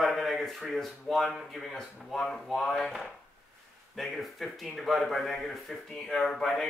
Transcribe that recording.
By negative 3 is 1, giving us 1y. Negative 15 divided by negative 15, or by